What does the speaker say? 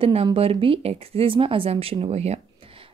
the number be x. This is my assumption over here.